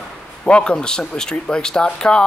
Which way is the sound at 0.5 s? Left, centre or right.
Centre.